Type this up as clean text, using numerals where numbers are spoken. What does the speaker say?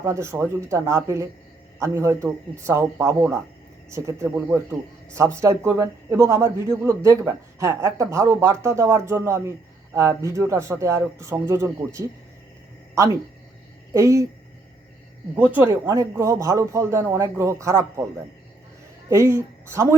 আপনাদের সহযোগিতা না পেলে আমি হয়তো উৎসাহ পাবো না। সেক্ষেত্রে বলবো একটু সাবস্ক্রাইব করবেন এবং আমার ভিডিওগুলো দেখবেন। হ্যাঁ, একটা ভালো বার্তা দেওয়ার জন্য আমি ভিডিওটার সাথে আর একটু সংযোজন করছি। আমি এই গোচরে অনেক গ্রহ ভালো ফল দেন, অনেক গ্রহ খারাপ ফল দেন। এই সাময়িক।